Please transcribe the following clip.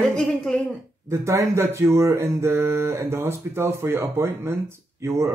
Not even clean. The time that you were in the hospital for your appointment, you were.